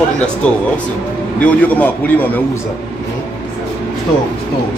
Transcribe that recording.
Nenda store, au sio? Ndio ujue kama wakulima wameuza. Store, store.